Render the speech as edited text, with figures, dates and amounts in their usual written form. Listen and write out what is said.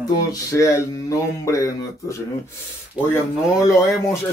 Sea el nombre de nuestro Señor. Oigan, no lo hemos